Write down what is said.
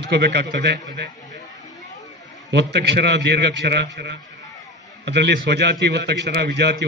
ಓದ್ಕೋಬೇಕಾಗ್ತದೆ. ಒತ್ತಕ್ಷರ, ದೀರ್ಘಾಕ್ಷರ, ಅದರಲ್ಲಿ ಸ್ವಜಾತಿ ಒತ್ತಕ್ಷರ, ವಿಜಾತಿ.